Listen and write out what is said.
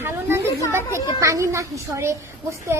ভালো না জিহ্বা থেকে পানি নাহি সরে, গোস্ত।